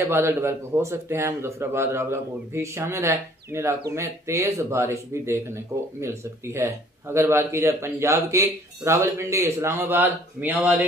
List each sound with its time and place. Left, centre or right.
0.0 s a man's voice: right